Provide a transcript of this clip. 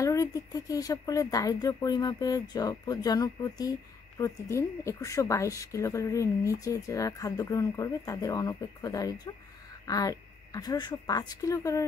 ক্যালোরির দিক থেকে হিসাব করলে দারিদ্র্য পরিমাপে জনপ্রতি প্রতিদিন 2122 কিলোক্যালোরির নিচে যারা খাদ্য গ্রহণ করবে তাদের অনপেক্ষ দারিদ্র্য, আর 1805 কিলোক্যালোরির।